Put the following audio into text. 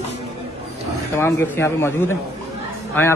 तमाम गिफ्ट यहाँ पे मौजूद हैं। आए।